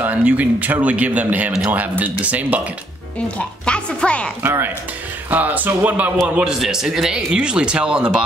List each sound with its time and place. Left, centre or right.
0.0 s speech: right
3.3 s a woman's voice: centre
4.4 s speech: right
6.2 s speech: centre
6.6 s speech: centre